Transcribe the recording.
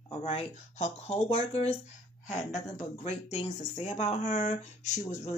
All right. Her co-workers had nothing but great things to say about her. She was really